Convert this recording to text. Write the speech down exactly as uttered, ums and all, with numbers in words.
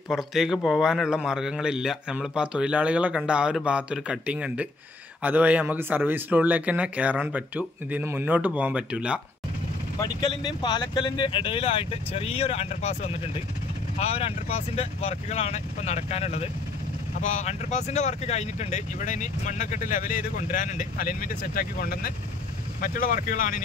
പുറത്തേക്ക് പോകാനുള്ള മാർഗങ്ങളില്ല. നമ്മളിപ്പോൾ ആ തൊഴിലാളികളെ കണ്ട ആ ഒരു ഭാഗത്തൊരു കട്ടിങ് ഉണ്ട്. അതുവഴി നമുക്ക് സർവീസ് റോഡിലേക്ക് തന്നെ കയറാൻ പറ്റൂ, ഇതിന് മുന്നോട്ട് പോകാൻ പറ്റില്ല. പടിക്കലിന്റെയും പാലക്കലിന്റെയും ഇടയിലായിട്ട് ചെറിയൊരു അണ്ടർപാസ് വന്നിട്ടുണ്ട്. ആ ഒരു അണ്ടർപാസിന്റെ വർക്കുകളാണ് ഇപ്പം നടക്കാനുള്ളത്. അപ്പോൾ അണ്ടർപാസിന്റെ വർക്ക് കഴിഞ്ഞിട്ടുണ്ട്. ഇവിടെ ഇനി മണ്ണൊക്കെ ഇട്ട് ലെവൽ ചെയ്ത് കൊണ്ടുവരാനുണ്ട്. അലൈൻമെൻറ്റ് സെറ്റാക്കി കൊണ്ടുവന്ന് മറ്റുള്ള വർക്കുകളാണ്.